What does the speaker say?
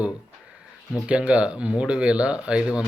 ముఖ్యంగా 3500.